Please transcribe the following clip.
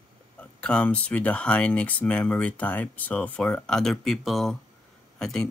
Comes with the Hynix memory type. So for other people, I think